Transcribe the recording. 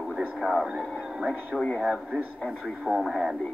With this car in it, make sure you have this entry form handy.